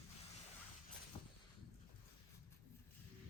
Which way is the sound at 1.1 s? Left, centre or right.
Centre.